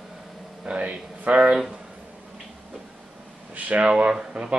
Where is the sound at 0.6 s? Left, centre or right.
Right.